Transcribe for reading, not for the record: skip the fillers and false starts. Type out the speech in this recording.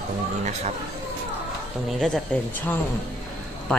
ตรงนี้นะครับ ตรงนี้ก็จะเป็นช่องปล่อย